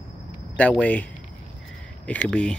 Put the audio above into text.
That way it could be